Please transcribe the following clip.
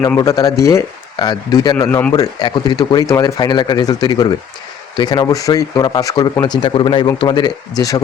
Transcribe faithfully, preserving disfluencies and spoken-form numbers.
নম্বরটা তারা দিয়ে দুইটা নম্বর একত্রিত করেই তোমাদের ফাইনাল একটা রেজাল্ট তৈরি করবে। তো এখানে অবশ্যই তোমরা পাশ করবে, কোনো চিন্তা করবে না। এবং তোমাদের যে সকল